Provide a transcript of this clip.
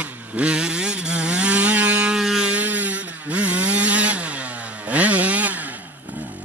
(no speech)